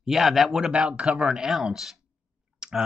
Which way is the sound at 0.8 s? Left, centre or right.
Centre.